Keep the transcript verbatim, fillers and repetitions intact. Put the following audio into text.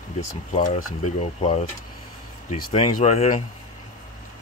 Get some pliers, some big old pliers. These things right here,